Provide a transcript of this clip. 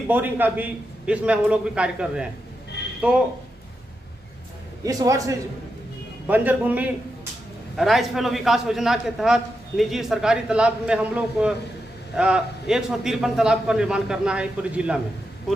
Boring का भी इसमें हम लोग भी कार्य कर रहे हैं। तो इस वर्ष बंजर भूमि राइस फैलो विकास योजना के तहत निजी सरकारी तालाब में हम लोग 153 तालाब का निर्माण करना है पूरे जिला में।